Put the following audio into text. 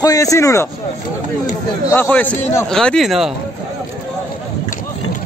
خويا ياسين ولا أخويا ياسين غاديين.